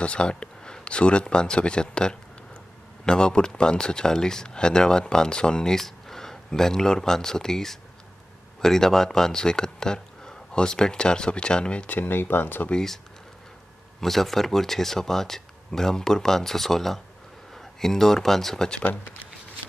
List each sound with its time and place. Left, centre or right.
0.0 s speech: centre
12.0 s speech: left
14.0 s speech: centre
18.8 s speech: left